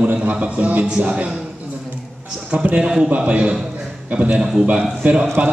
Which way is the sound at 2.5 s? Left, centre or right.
Right.